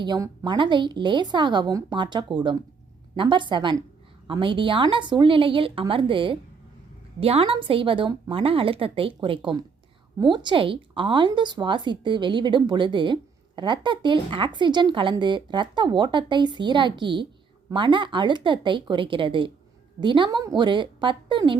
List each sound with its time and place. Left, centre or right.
0.0 s a woman's voice: centre